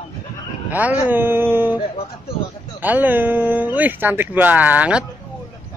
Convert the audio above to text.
Halo. Halo. Wih, cantik banget.